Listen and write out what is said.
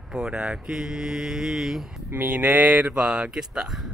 Por aquí. Minerva, aquí está.